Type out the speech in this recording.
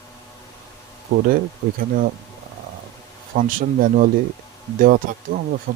করে ওইখানে function manually দেওয়া থাকতো, আমরা।